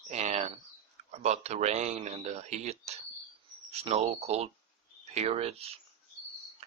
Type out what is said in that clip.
And about the rain and the heat, snow, cold periods.